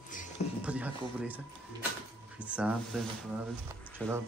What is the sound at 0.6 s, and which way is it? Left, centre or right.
A man's voice, centre.